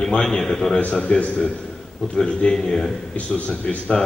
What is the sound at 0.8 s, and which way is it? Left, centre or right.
A man's voice, left.